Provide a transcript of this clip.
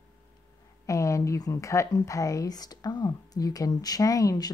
And you can cut and paste. Oh, you can change